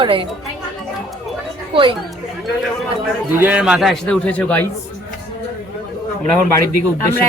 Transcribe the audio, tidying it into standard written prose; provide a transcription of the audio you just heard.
কই দুজনের মাথা একসাথে উঠেছে গাইস। আমরা এখন বাড়ির দিকে উদ্দেশ্য।